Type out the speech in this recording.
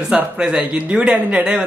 Surprise ആയിരിക്കും. Duty അതിന്റെ ഇടയിൽ.